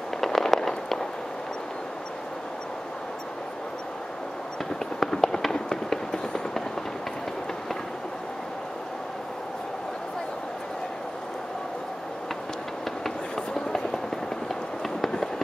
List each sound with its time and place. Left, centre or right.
0.2 s fireworks: centre
4.7 s fireworks: centre
13.5 s vehicle: centre